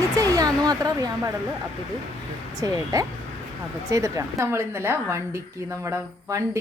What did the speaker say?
ചെയ്യാന്ന് മാത്രം അറിയാൻ പാടുള്ളൂ. അപ്പോൾ ഇത് ചെയ്യട്ടെ, അപ്പോൾ ചെയ്തിട്ടാണ്. നമ്മൾ ഇന്നലെ നമ്മുടെ വണ്ടി.